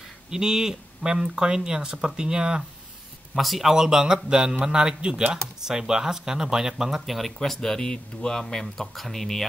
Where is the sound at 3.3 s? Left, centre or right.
Centre.